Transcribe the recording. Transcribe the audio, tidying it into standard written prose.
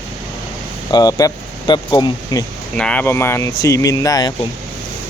แป๊บกลมนี่หนาประมาณ 4 มิลได้ครับผม